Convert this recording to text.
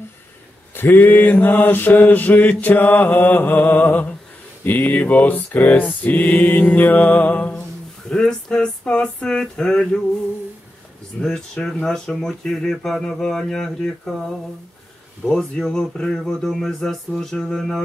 Ти наше життя і воскресіння. Христе Спасителю, знищи в нашому тілі панування гріха, бо з його приводу ми заслужили на